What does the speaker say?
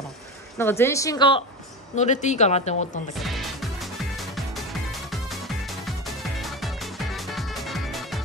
なんか全身が乗れていいかなって思ったんだけど。